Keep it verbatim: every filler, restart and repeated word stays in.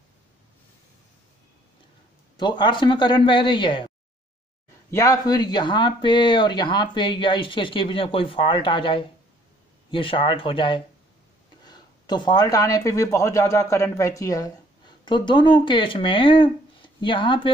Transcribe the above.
तो अर्थ में करंट बह रही है, या फिर यहाँ पे और यहाँ पे या इसके इसके बीच में कोई फॉल्ट आ जाए, ये शॉर्ट हो जाए, तो फॉल्ट आने पे भी बहुत ज़्यादा करंट बहती है। तो दोनों केस में यहाँ पे।